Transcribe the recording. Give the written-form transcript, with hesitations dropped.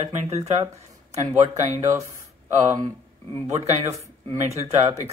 Mental trap and what kind of mental trap.